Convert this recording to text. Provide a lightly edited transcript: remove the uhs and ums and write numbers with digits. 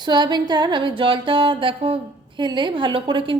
সয়াবিনটার আমি জলটা দেখো ফেলে ভালো করে কিন্তু।